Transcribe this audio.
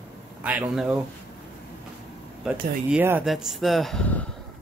I don't know. But yeah, that's the